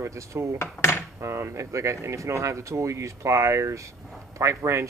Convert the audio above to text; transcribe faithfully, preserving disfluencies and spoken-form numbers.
With this tool, um, if, like I, and if you don't have the tool, you use pliers, pipe wrench.